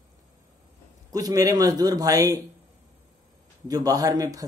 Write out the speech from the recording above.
कुछ मेरे मजदूर भाई जो बाहर में फंसे।